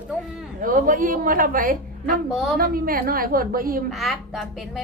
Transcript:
นุ่ม โอ้บ่อิ่มมาทำไมน้ำ ครับผม น้ำมีแม่น้อยโพดบ่อิ่ม ครับตอนเป็นใ